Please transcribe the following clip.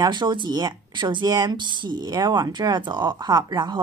要收紧，首先撇往这儿走，好，然后。